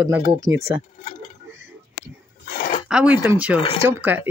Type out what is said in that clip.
Одна гопница. А вы там что, Степка?